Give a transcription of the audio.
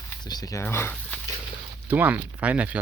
Coś takiego. Tu mam fajne.